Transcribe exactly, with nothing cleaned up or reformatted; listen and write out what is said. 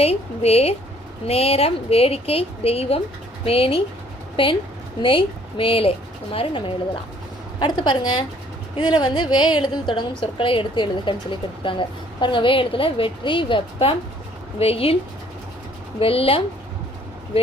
வேர், நேரம், வேடிக்கை, தெய்வம், மேனி, பெண், நெய், மேலே. இந்த மாதிரி நம்ம எழுதலாம். அடுத்து பாருங்க, இதில் வந்து வே எழுத்தில் தொடங்கும் சொற்களை எடுத்து எழுதுகன்னு சொல்லி கொடுத்துருக்காங்க. பாருங்க, வே எழுத்துல வெற்றி, வெப்பம், வெயில், வெள்ளம்.